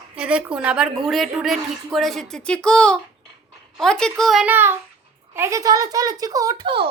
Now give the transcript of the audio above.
এ দেখুন আবার ঘুরে টুরে ঠিক করে এসেছে। চিকু, ও চিকু, এ নাও, এই যে চলো চলো চিকু ওঠো।